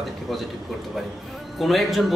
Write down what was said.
তাদেরকে পজিটিভ করতে পারি। কোনো একজন।